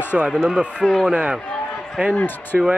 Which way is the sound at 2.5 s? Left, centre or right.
Centre.